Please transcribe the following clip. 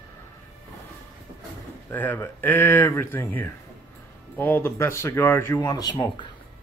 They have everything here. All the best cigars you want to smoke.